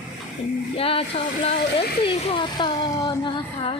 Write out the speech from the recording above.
คุณย่าชอบเรา FC พอตอนะคะ